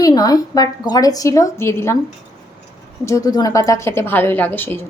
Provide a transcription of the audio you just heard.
নয়, বাট ঘরে ছিল দিয়ে দিলাম, যেহেতু ধনেপাতা খেতে ভালোই লাগে সেই জন্য।